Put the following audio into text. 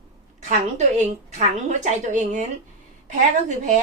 ขังตัวเองขังหัวใจตัวเองนั้น แพ้ก็คือแพ้